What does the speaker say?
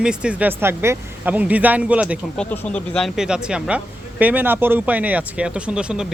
Stitch dress থাকবে এবং ডিজাইনগুলো দেখুন কত সুন্দর ডিজাইন পেয়ে যাচ্ছি আমরা। প্রেমে না পড়ে উপায় নেই আজকে, এত সুন্দর সুন্দর।